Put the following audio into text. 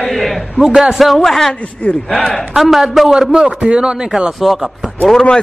Muggaasaan waxaan is idhi amaadba war moog tihiinoo ninka la soo qabtay. Warwar.